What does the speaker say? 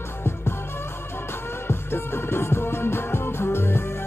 It's going down for real.